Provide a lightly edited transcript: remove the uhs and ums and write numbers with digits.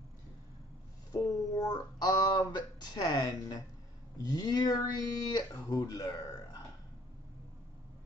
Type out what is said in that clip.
4 of 10, Yuri Hudler.